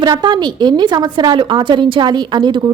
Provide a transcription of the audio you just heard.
వ్రతాన్ని ఎన్ని సంవత్సరాలు ఆచరించాలి అనేది కూడా.